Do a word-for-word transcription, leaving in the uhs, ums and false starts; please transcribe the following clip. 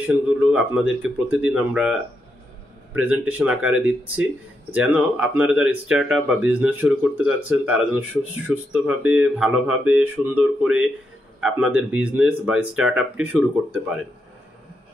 গুলো আপনাদেরকে প্রতিদিন আমরা প্রেজেন্টেশন আকারে দিচ্ছি, যেন আপনারা যারা স্টার্ট আপ বা বিজনেস শুরু করতে যাচ্ছেন তারা যেন সুস্থভাবে, ভালোভাবে, সুন্দর করে আপনাদের বিজনেস বা স্টার্ট আপটি শুরু করতে পারেন।